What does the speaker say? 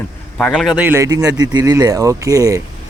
పగల కదా ఈ లైటింగ్ అది తెలియలే. ఓకే.